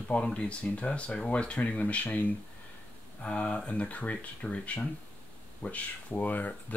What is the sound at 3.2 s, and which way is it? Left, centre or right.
Speech, left.